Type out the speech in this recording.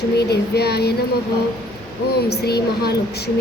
देव्याय नमः. ओम श्री महालक्ष्मी.